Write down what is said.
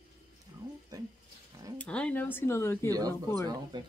I don't think. I ain't never seen no little kid with no port. I don't think.